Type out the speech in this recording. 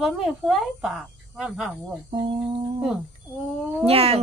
บ่มีผู้ใดปากงามเฮาเว้ย โอ้ โอ้ ย่าง